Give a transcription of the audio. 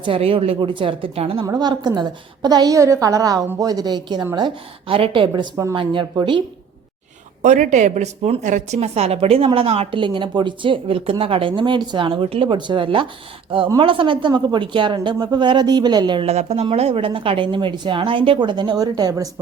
ചെറിയ ഉള്ളി കൂടി ചേർത്തിട്ടാണ് നമ്മൾ വറുക്കുന്നത്. അപ്പോൾ ഈ ഒരു കളറാവുമ്പോൾ ഇതിലേക്ക് നമ്മൾ 1/2 ടേബിൾ സ്പൂൺ മഞ്ഞൾപ്പൊടി, 1 ടേബിൾ സ്പൂൺ ഇറച്ചി മസാലപ്പൊടി. നമ്മളെ നാട്ടിലിങ്ങനെ പൊടിച്ച് വിൽക്കുന്ന കടയിൽ നിന്ന് മേടിച്ചതാണ്, വീട്ടിൽ പൊടിച്ചതല്ല. ഉമ്മയുള്ള സമയത്ത് നമുക്ക് പൊടിക്കാറുണ്ട്. ഉമ്മ ഇപ്പോൾ വേറെ ദ്വീപിലല്ലേ ഉള്ളത്. അപ്പോൾ നമ്മൾ ഇവിടെ നിന്ന് കടയിൽ നിന്ന് മേടിച്ചതാണ്. അതിന്റെ കൂടെ തന്നെ 1 ടേബിൾ സ്പൂൺ.